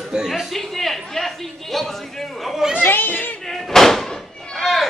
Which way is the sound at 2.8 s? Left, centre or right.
Left.